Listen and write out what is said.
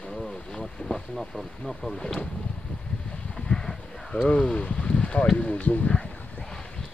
Oh, you want to pass? No problem, no problem. Oh, how are you, Mzungu?